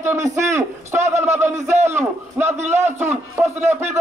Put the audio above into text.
Και μισή στο άγαλμα Βενιζέλου να δηλώσουν πως την επίθεση.